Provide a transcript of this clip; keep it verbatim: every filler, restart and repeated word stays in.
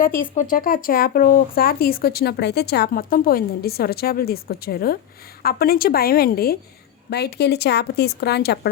తీసుకొచ్చాక ఆ చేపలు ఒకసారి తీసుకొచ్చినప్పుడు అయితే చేప మొత్తం పోయిందండి. సొర చేపలు తీసుకొచ్చారు. అప్పటి నుంచి భయం అండి, బయటికి వెళ్ళి చేప తీసుకురా అని చెప్పడం.